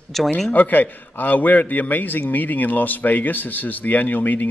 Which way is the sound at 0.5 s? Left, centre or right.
Left.